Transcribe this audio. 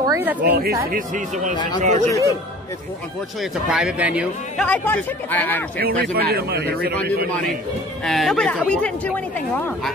That's being said? He's the one that's in charge. Unfortunately, it's a private venue. No, I bought tickets. I understand. It doesn't matter. We're going to refund you the money. And no, but we didn't do anything wrong.